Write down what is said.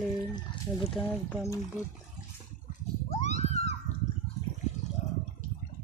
Nabutang pambot.